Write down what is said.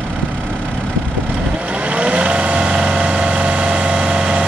(no speech)